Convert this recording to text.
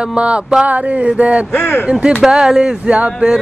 Ma barideen inti baalis.